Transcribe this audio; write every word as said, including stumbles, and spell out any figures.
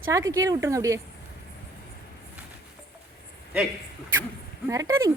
சாக்கு கீழே விட்டுருங்க அப்படியே. ஏய். மிரட்டாதீங்க.